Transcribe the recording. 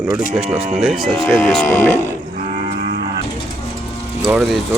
Notification వస్తుంది. Subscribe చేసుకోండి. దూడ.